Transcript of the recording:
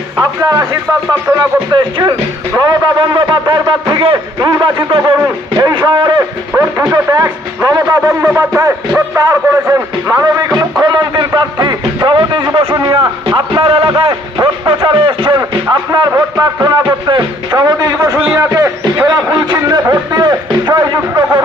আপনার আশীর্বাদ প্রার্থনা করতে এসছেন। মমতা বন্দ্যোপাধ্যায়ের প্রার্থীকে নির্বাচিত করুন। এই শহরে বর্ধিত ট্যাক্স মমতা বন্দ্যোপাধ্যায় প্রত্যাহার করেছেন। মানবিক মুখ্যমন্ত্রীর প্রার্থী জগদীশ বসুনিয়া আপনার এলাকায় ভোট প্রচারে এসছেন, আপনার ভোট প্রার্থনা করতে। জগদীশ বসুনিয়াকে জোড়া ফুল চিহ্নে ভোট দিয়ে জয়যুক্ত করুন।